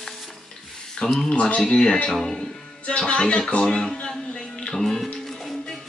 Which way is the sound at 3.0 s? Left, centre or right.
Left.